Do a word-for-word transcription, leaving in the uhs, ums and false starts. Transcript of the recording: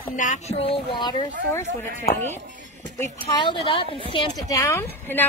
Natural water source when it's rainy. We've piled it up and stamped it down, and now